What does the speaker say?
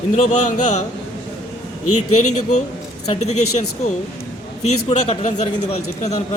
ఇందులో భాగంగా ఈ ట్రైనింగ్కు, సర్టిఫికేషన్స్కు ఫీజు కూడా కట్టడం జరిగింది. వాళ్ళు చెప్పిన దాని.